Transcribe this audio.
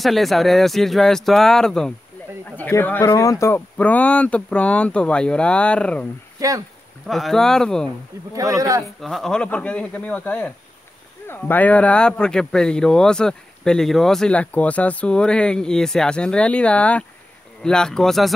Se le sabré decir yo a Estuardo que pronto, pronto, pronto va a llorar. ¿Quién? Estuardo. ¿Y por qué va a llorar? Solo porque dije que me iba a caer. Va a llorar porque es peligroso, peligroso y las cosas surgen y se hacen realidad. Las cosas